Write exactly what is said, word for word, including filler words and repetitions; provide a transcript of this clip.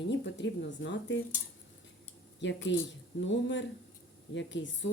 Мені потрібно знати, який номер, який сорт.